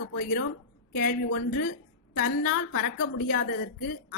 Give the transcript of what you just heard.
போகிறோம். கேள்வி 1, தன்னால் பறக்க முடியாததற்கு.